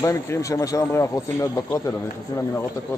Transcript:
הרבה מקרים שהם ישר אומרים, אנחנו רוצים להיות בכותל, אבל נכנסים למנהרות הכותל.